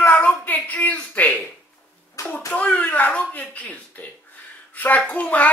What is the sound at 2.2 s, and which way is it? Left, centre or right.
Hands, left.